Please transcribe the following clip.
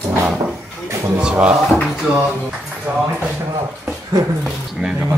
こんにちは。こんにちは。ね、だから。